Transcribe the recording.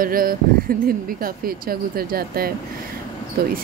और दिन भी काफ़ी अच्छा गुजर जाता है। तो इसी।